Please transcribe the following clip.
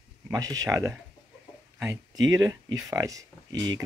Maxixada. Aí tira e faz. E.